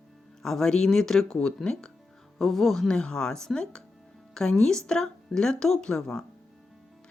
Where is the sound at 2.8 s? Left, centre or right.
Centre.